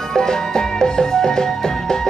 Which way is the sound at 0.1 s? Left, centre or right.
Left.